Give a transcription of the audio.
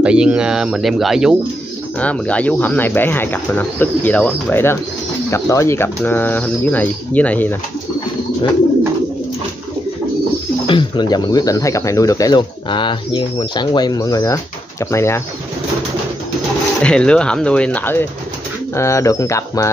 Tự nhiên mình đem gửi vú. Đó, mình gửi vú hôm nay bể hai cặp rồi nè, tức gì đâu á, bể đó. Cặp đó với cặp dưới này thì nè. Nên giờ mình quyết định thấy cặp này nuôi được để luôn. À, như mình sẵn quay mọi người nữa, cặp này nè. Lứa hẩm nuôi nở được cặp mà.